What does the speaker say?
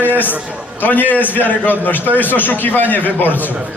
To nie jest wiarygodność, to jest oszukiwanie wyborców.